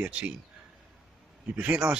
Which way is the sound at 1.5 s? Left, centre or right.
Centre.